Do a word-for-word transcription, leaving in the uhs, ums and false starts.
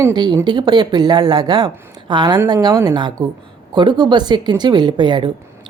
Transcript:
ఇంటికి పోయే పిల్లాళ్లాగా ఆనందంగా ఉంది నాకు. కొడుకు బస్సు ఎక్కించి వెళ్ళిపోయాడు.